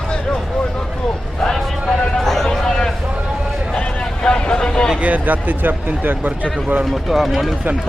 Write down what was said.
এদিকে যাত্রী চাপ কিন্তু একবার চোখে পড়ার মতো। Morning sun.